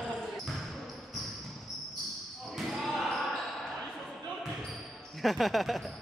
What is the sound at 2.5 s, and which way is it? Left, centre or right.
Basketball bounce, centre.